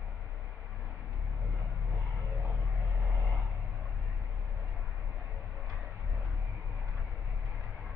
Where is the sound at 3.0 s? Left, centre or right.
Centre.